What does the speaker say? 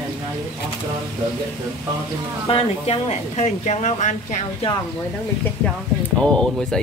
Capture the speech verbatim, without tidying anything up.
បានអញ្ចឹងធ្វើអញ្ចឹងបានចៅចងមួយហ្នឹងមិនចេះចងទេ អូអូនមួយស្រី។